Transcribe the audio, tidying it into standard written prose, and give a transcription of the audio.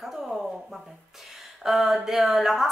Vabbè. La